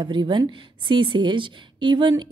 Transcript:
Everyone, she says, even.